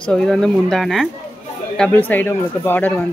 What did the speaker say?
So இது வந்து முந்தான டபுள் சைடு உங்களுக்கு பார்டர்.